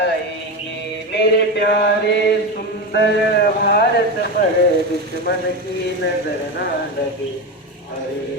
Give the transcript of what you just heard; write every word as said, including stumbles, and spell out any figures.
आएंगे. मेरे प्यारे सुंदर भारत पर दुश्मन की नजर ना लगे. अरे.